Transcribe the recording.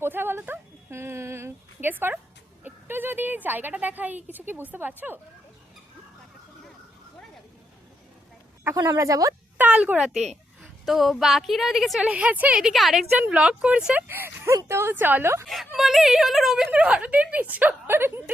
কোথায় বলো তো? গেস করো একটু, যদি জায়গাটা দেখাই কিছু কি বুঝতে পারছো? এখন আমরা যাব তালগোড়াতে। তো বাকিরা ওদিকে চলে গেছে, এদিকে আরেকজন ব্লগ করছে। তো চলো, মানে এই হলো রবীন্দ্র ভারতীর পিছন।